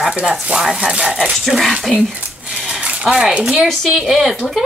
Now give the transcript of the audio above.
Wrapper, that's why I had that extra wrapping. All right, here she is. Look at